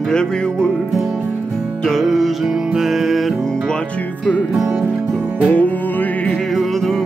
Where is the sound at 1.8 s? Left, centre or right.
Centre.